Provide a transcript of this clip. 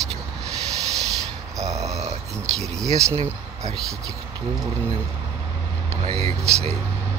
Интересным архитектурным проекцией.